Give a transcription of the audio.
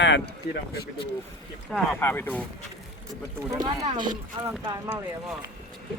ที่เราเคยไปดูที่พ่อพาไปดู คือประตู ตรงนั้นน่ะอลังการมากเลยอะพ่อ